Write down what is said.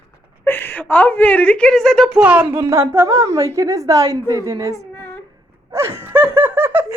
Aferin. İkinize de puan bundan, tamam mı? İkiniz de aynı dediniz.